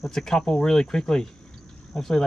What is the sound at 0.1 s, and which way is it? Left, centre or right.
Speech, centre.